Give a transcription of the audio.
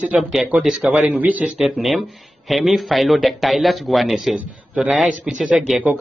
Of gecko discover in which state name Hemiphyllodactylus guianensis. जो नया species है gecko.